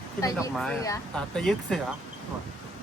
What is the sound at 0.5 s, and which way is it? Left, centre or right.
Speech, centre.